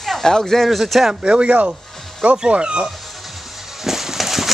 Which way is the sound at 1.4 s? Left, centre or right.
Right.